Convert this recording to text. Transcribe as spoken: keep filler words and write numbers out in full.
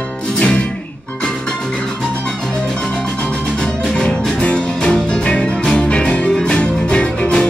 (no speech)